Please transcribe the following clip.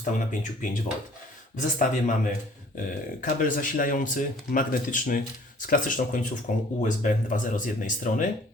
Napięciu 5 V. W zestawie mamy kabel zasilający magnetyczny z klasyczną końcówką USB 2.0 z jednej strony.